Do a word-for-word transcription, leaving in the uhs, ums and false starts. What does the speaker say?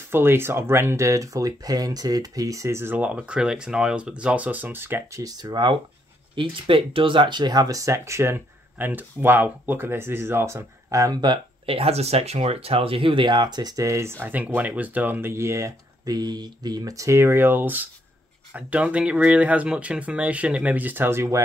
Fully sort of rendered, fully painted pieces. There's a lot of acrylics and oils, but there's also some sketches throughout. Each bit does actually have a section, and wow, look at this, this is awesome. Um, but it has a section where it tells you who the artist is, I think when it was done, the year, the, the materials. I don't think it really has much information. It maybe just tells you where